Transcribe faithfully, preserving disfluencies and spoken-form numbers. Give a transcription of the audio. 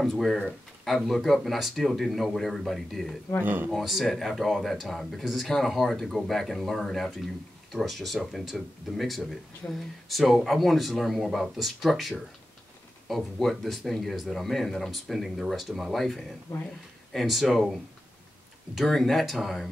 Where I'd look up and I still didn't know what everybody did Right. Mm. on set after all that time, because it's kinda hard to go back and learn after you thrust yourself into the mix of it. True. So I wanted to learn more about the structure of what this thing is that I'm in, that I'm spending the rest of my life in. Right. And so during that time,